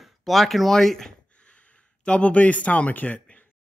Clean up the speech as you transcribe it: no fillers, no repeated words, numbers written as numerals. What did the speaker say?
Black and white double bass Tama kit.